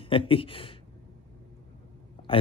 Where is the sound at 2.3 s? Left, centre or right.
Centre.